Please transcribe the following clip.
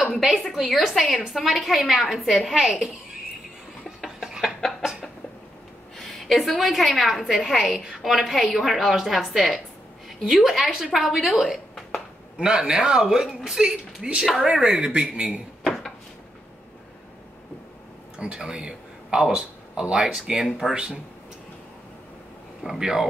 Basically, you're saying if somebody came out and said, hey, if someone came out and said, hey, I want to pay you $100 to have sex, you would actually probably do it. Not now, I wouldn't. See, you shit already ready to beat me. I'm telling you, if I was a light-skinned person, I'd be all